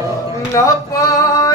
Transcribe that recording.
न।